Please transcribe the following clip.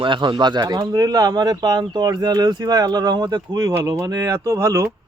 এখন বাজারে? আলহামদুলিল্লাহ, আমার এই পান তো অরিজিনাল এলসি ভাই, আল্লাহর রহমতে খুবই ভালো, মানে এত ভালো।